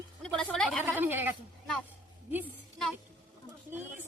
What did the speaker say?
উনি বলেছে বলে। আমি হেরে গেছি। নাও। নাও।